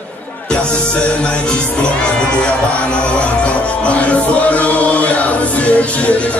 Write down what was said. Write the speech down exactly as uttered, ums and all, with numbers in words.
Yasese Nike block, I go ya ba no one. My follow ya.